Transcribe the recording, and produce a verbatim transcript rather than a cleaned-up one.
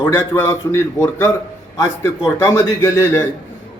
थोड्याच वेळा सुनील बोरकर आज ते कोर्टामध्ये गेलेले आहेत.